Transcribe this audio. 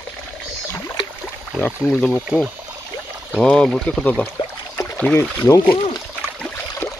약수물도 먹고. 아, 물 깨끗하다. 이게 연꽃.